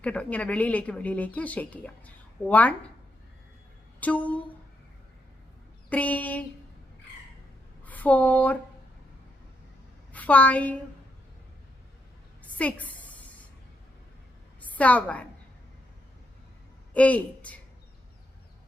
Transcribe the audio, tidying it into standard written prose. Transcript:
കേട്ടോ. ഇങ്ങനെ വെളിയിലേക്ക് വെളിയിലേക്ക് ഷേക്ക് ചെയ്യാം. 1, 2, 3, 4, 5, 6, 7, 8.